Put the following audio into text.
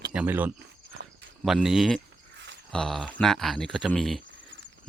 ยังไม่ล้น วันนี้ หน้าอ่างนี้ก็จะมี